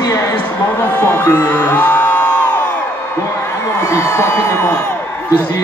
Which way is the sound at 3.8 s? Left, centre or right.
Left.